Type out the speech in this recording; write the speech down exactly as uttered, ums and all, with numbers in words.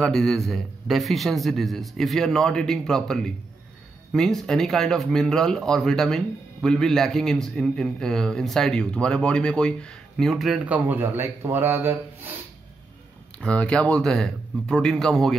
का डिजीज है, deficiency disease. If you are not eating properly means any kind of mineral और vitamin will be lacking in in inside you. तुम्हारे body में कोई nutrient कम हो जा, लाइक तुम्हारा अगर आ, क्या बोलते हैं, प्रोटीन कम हो गया।